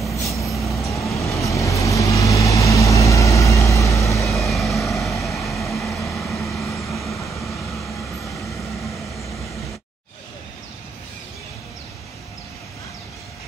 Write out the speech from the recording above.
(no speech)